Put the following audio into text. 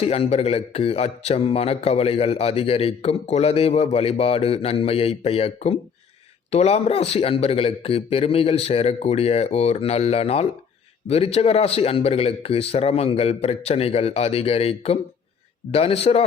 அன்பர்களுக்கு அச்சம், மனக்கவலைகள் அதிகரிக்கும். குலதெய்வ வழிபாடு நன்மையை பயக்கும். துலாம் ராசி அன்பர்களுக்கு பெருமைகள் சேரக்கூடிய ஓர் நல்ல நாள். விருச்சக ராசி அன்பர்களுக்கு சிரமங்கள், பிரச்சனைகள் அதிகரிக்கும். தனுசு.